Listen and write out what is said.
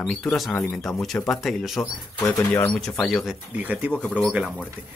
Mixtura se han alimentado mucho de pasta y eso puede conllevar muchos fallos digestivos que provoquen la muerte.